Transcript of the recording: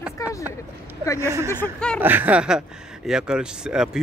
Расскажи. Конечно, ты шикарный. Я, короче, пью.